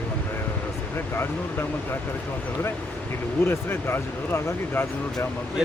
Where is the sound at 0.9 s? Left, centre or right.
Left.